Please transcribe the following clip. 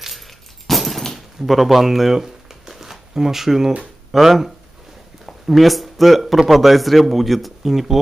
Барабанную машину. А место пропадать зря будет. И неплохо.